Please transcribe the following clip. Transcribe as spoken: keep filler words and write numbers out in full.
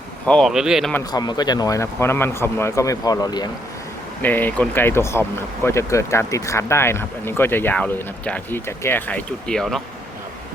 พอออกเรื่อยๆน้ำมันคอมมันก็จะน้อยนะพอน้ำมันคอมน้อยก็ไม่พอหล่อเลี้ยง ในกลไกตัวคอมนะครับ ก็จะเกิดการติดขัดได้นะครับ อันนี้ก็จะยาวเลยนะครับ จากที่จะแก้ไขจุดเดียวเนาะนะครับ